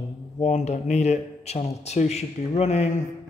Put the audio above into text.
1, don't need it. Channel 2 should be running.